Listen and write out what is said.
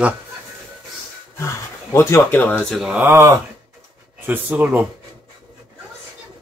어떻게 바뀌나 봐요, 제가. 저 썩을 놈.